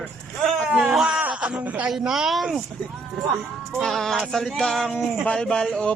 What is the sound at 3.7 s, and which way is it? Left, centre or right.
Speech, centre.